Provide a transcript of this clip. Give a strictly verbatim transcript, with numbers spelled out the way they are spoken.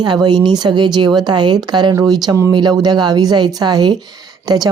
वहिनी सगळे जेवत आहेत, कारण रोहितच्या मम्मीला उद्या गावी जायचं आहे. त्याच्या.